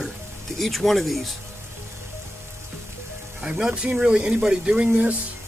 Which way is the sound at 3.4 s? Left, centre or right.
Centre.